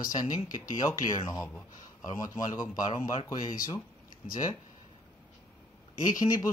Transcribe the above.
Understanding কেতিয়াও clear নহ'ব। আৰু মই তোমালোকক বাৰম্বাৰ কৈ আহিছোঁ যে এইখিনি।